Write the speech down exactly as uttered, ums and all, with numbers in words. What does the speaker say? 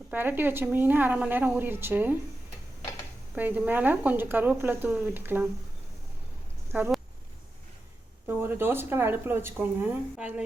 பெரட்டி வச்ச மீன் அரை மணி நேரம் ஊறிடுச்சு. இப்போ இது மேலே கொஞ்சம் கருவேப்பிலை தூவி விட்டுக்கலாம். கருவே இப்போ ஒரு தோசைக்கல் அடுப்பில் வச்சுக்கோங்க. அதில்.